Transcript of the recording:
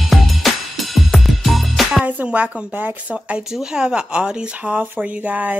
Guys, and welcome back. So I do have an Aldi's haul for you guys.